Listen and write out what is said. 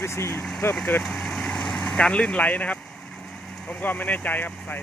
PVC เพิ่มเกิด การลื่นไหลนะครับ ผมก็ไม่แน่ใจครับใส่